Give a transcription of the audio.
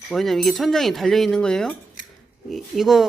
뭐냐면 이게 천장에 달려 있는 거예요. 이거.